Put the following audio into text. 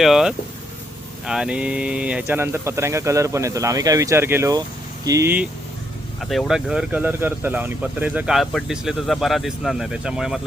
आणि ह्याच्यानंतर पत्र्यांका कलर पण येतो. आम्ही काय विचार केलो की आता एवढा घर कलर करतला आणि पत्रे जर काळपट दिसले तर बरा दिसणार नाही, त्याच्यामुळे म्हटलं.